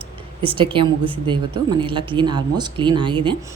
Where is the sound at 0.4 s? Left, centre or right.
Centre.